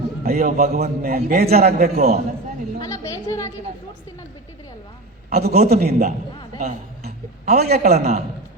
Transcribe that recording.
ಅಯ್ಯೋ ಭಗವಂತನೇ, ಬೇಜಾರಾಗ್ಬೇಕು. ಅಲ್ಲ, ಬೇಜಾರಾಗಿ ನೀವು ಫ್ರೂಟ್ಸ್ ತಿನ್ನೋದು ಬಿಟ್ಟಿದ್ರಿ ಅಲ್ವಾ? ಅದು ಗೌತಮಿಯಿಂದ. ಅವಾಗ ಯಾಕಳಣ?